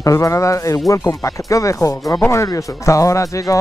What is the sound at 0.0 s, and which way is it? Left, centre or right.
Speech, left.